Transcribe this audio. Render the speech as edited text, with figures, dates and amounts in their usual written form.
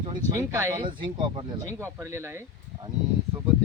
Zinc आहे. Zinc वापरलेला आहे. झिंक वापरलेला आहे. आणि सोबत.